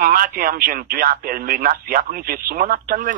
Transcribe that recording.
Maten an m jwenn 2 apèl menas, y ap rive sou mwen, m ap tann menas.